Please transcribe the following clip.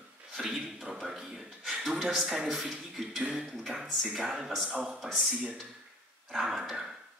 Frieden propagiert. Du darfst keine Fliege töten, ganz egal, was auch passiert. Ramadan.